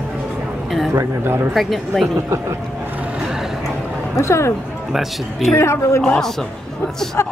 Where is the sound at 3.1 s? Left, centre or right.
Centre.